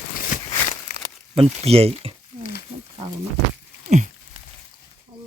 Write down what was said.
มันเปีย มันเฒ่าเนาะ